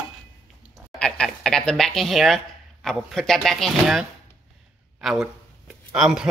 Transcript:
I got them back in here. I will put that back in here. I would unplug.